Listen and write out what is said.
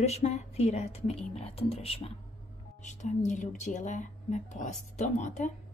Ndryshme thirret me emra të ndryshme. Shtojmë një lugë gjelle me pastë domate.